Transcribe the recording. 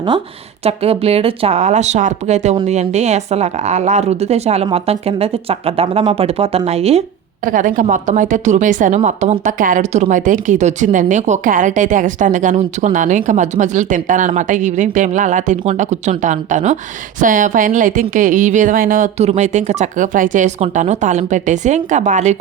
చక్కగా బ్లేడ్ చాలా షార్ప్గా అయితే ఉన్నాయండి. అసలు అలా రుద్దితే చాలు మొత్తం కింద అయితే చక్కగా దమదమ పడిపోతున్నాయి కదా. ఇంకా మొత్తం అయితే తురిమేసాను. మొత్తం అంతా క్యారెట్ తురుము అయితే ఇంక ఇది వచ్చిందండి. ఒక క్యారెట్ అయితే ఎక్స్ట్రా కానీ ఉంచుకున్నాను. ఇంకా మధ్య మధ్యలో తింటాను అనమాట. ఈవినింగ్ టైంలో అలా తినుకుంటా కూర్చుంటా ఉంటాను. సో ఫైనల్ అయితే ఇంకా ఈ విధమైన తురుము అయితే ఇంకా చక్కగా ఫ్రై చేసుకుంటాను. తాలింపు పెట్టేసి ఇంకా బార్లీ.